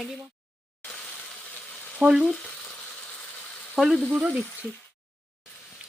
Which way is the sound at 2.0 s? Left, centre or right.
Centre.